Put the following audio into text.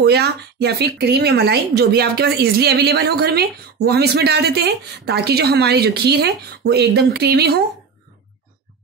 खोया या फिर क्रीम या मलाई जो भी आपके पास इजीली अवेलेबल हो घर में, वो हम इसमें डाल देते हैं ताकि जो हमारी जो खीर है वो एकदम क्रीमी हो।